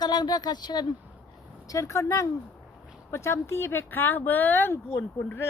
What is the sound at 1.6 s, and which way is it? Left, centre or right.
Speech, left.